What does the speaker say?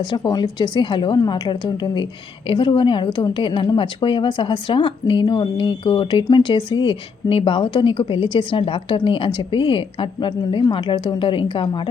సహస్ర phone lift చేసి hello అని మాట్లాడుతూ ఉంటుంది. ఎవరు అని అడుగుతూ ఉంటే, నన్ను మర్చిపోయావా సహస్ర, నేను నీకు ట్రీట్మెంట్ చేసి నీ బావతో నీకు పెళ్లి చేసిన డాక్టర్ని అని చెప్పి అటు నుండి మాట్లాడుతూ ఉంటారు. ఇంకా ఆ మాట.